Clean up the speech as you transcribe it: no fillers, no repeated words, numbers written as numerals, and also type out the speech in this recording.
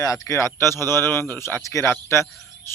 আজকে রাতটা।